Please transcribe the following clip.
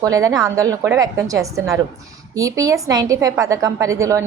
ఆందోళన కూడా వ్యక్తం చేస్తున్నారు. EPS 95 పథకం పరిధిలోని.